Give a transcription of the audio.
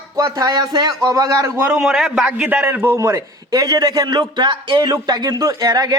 কথায় আছে অবাগার গরু মরে বাগিদারের বউ মরে। এই যে দেখেন লোকটা, এই লোকটা কিন্তু এর আগে।